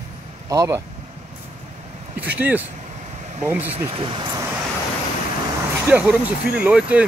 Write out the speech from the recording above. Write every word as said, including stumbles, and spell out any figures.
Aber ich verstehe es, warum sie es nicht tun. Ich verstehe auch, warum so viele Leute